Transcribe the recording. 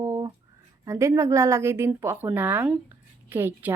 And then maglalagay din po ako ng ketchup.